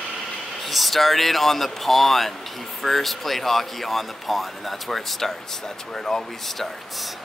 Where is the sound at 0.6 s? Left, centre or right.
Centre.